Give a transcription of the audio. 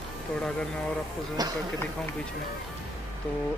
थोड़ा अगर मैं और आपको जूम करके दिखाऊं बीच में तो।